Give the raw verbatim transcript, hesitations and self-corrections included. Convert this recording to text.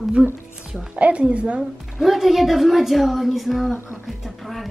Все. А это не знала. Ну, это я давно делала, не знала, как это правильно.